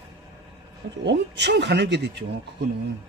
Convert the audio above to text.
아주 엄청 가늘게 됐죠. 그거는.